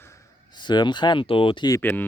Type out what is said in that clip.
เสริมคานโตที่เป็น